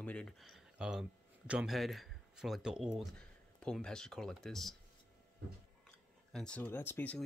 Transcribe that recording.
Drum head for like the old Pullman passenger car like this. And so that's basically